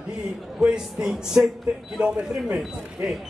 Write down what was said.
Di questi 7,5 km che